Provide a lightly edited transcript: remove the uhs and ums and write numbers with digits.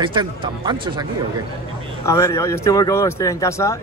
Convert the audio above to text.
¿Estáis tan panchos aquí o qué? A ver, yo estoy muy cómodo, estoy en casa.